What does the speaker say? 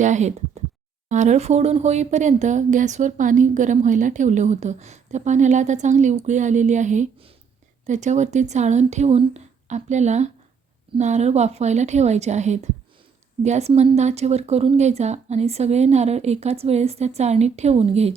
आहेत. नारळ फोडून होईपर्यंत गॅसवर पाणी गरम व्हायला ठेवलं होतं. त्या पाण्याला आता चांगली उकळी आलेली आहे. त्याच्यावरती चाळण ठेवून आपल्याला नारळ वाफवायला ठेवायचे आहेत. गॅस मंद आचेवर करून घ्यायचा आणि सगळे नारळ एकाच वेळेस त्या चाळणीत ठेवून घ्यायचे.